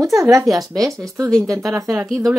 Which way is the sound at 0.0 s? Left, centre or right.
Right.